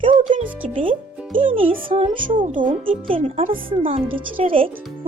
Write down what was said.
Gördüğünüz gibi iğneyi sarmış olduğum iplerin arasından geçirerek.